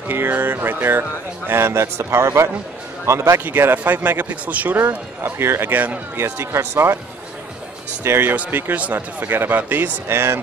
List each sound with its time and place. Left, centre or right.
0.1 s a man's voice: right
3.4 s speech: right
4.8 s a man's voice: right
5.7 s speech: right
6.2 s a man's voice: right
8.0 s speech: right
10.0 s a man's voice: right